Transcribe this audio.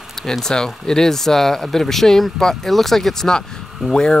And so it is a bit of a shame, but it looks like it's not wear.